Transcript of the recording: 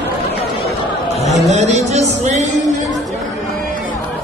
I let it just rain.